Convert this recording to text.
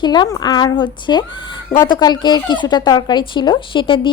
আর হচ্ছে গতকালকে কিছুটা তরকারি ছিল সেটা দিয়ে।